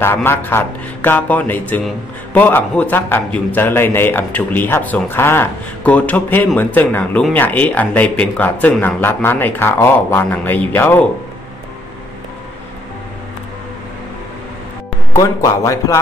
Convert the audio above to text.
တႃမႃးၶၢတ်ႈၵႃးပေႃးၼႆၸိုင် ပေႃးဢမ်ႇႁူႉၸၵ်းဢမ်ႇယုမ်ႇၸႂ်လႆႈၼႆ ဢမ်ႇထုၵ်ႇလီႁပ်ႉသူင်ႇၶႃႈ။ ၵူဝ်ထူပ်းၽေးမိူၼ်ၸိူင်ႉၼင်ႇလုင်းမျႃႉဢေး ဢၼ်လႆႈပဵၼ်ၵႂႃႇၸိူင်ႉၼင်ႇလၢတ်ႈမႃးၼႆႉၶႃႈဢေႃႈ ဝႃႈၼင်ႇၼႆယူႇယဝ်ႉ။ ၵူၼ်းၵႂႃႇဝႆႈၽြႃး